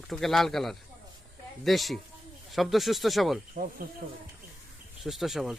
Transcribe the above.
টুকটুকে লাল কালার, দেশি, সব তো সুস্থ সবল। সব সুস্থ। সুস্থ সবল।